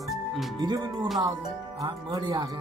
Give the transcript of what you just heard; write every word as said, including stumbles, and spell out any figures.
இருநூறாவது மேடையாக.